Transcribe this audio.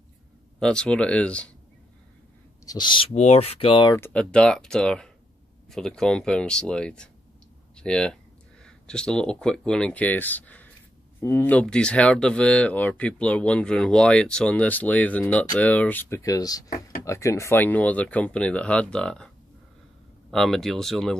That's what it is. It's a swarf guard adapter for the compound slide. So yeah, just a little quick one in case nobody's heard of it or people are wondering why it's on this lathe and not theirs, because I couldn't find no other company that had that. Amadeal's the only